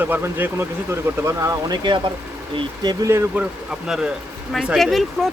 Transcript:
পারবেন, যে কোনো কিছু তৈরি করতে পারবেন। আর অনেকে আবার এই টেবিলের উপর আপনার বিছাই দেয়। মানে টেবিল ক্লথ।